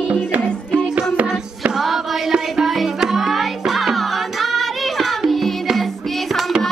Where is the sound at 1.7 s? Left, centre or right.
Centre.